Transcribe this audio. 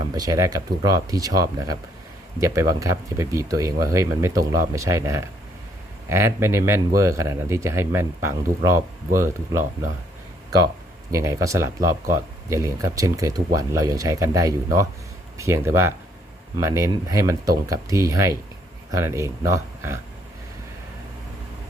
ำไปใช้ได้กับทุกรอบที่ชอบนะครับ อย่าไปบังคับ อย่าไปบีบตัวเองว่าเฮ้ยมันไม่ตรงรอบไม่ใช่นะฮะ แอดไม่ได้แม่นเวอร์ขนาดนั้นที่จะให้แม่นปังทุกรอบเวอร์ทุกรอบเนาะก็ยังไงก็สลับรอบก็อย่าลืมครับเช่นเคยทุกวันเรายังใช้กันได้อยู่เนาะเพียงแต่ว่า มาเน้นให้มันตรงกับที่ให้เท่านั้นเองเนาะอ่ะ